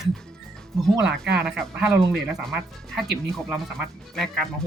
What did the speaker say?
มโหลาก้านะครับ ถ้าเราลง raid แล้วสามารถถ้าเก็บนี้ครบเราสามารถแลกการ์ดมโห